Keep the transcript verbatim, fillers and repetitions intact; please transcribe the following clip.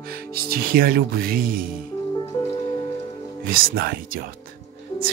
стихи о любви. Весна идет.